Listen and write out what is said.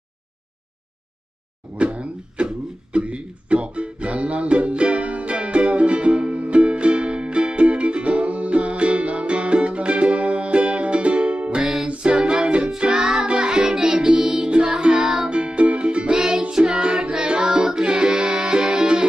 One, two, three, four. La la la la la la la la la la la. When someone's in trouble and they need your help, make sure they're okay.